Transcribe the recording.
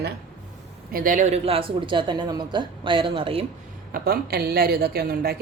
ഏതായാലും ഒരു ഗ്ലാസ് കുടിച്ചാൽ തന്നെ നമുക്ക് വയറ് നിറയും. അപ്പം എല്ലാവരും ഇതൊക്കെ ഒന്ന് ഉണ്ടാക്കി.